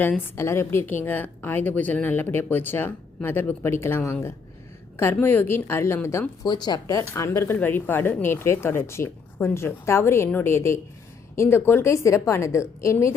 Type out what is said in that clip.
Friends எல்லோரும் எப்படி இருக்கீங்க? ஆயுத பூஜைலாம் நல்லபடியாக போச்சா? மதர் புக் படிக்கலாம் வாங்க. கர்மயோகியின் அருளமுதம் 4th chapter, அன்பர்கள் வழிபாடு, நேற்றைய தொடர்ச்சி. 1. தவறு என்னுடையதே. இந்த கொள்கை சிறப்பானது. என் மீது